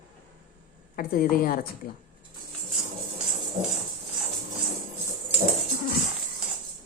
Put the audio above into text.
அடுத்து இதையும் அரைச்சிக்கலாம்.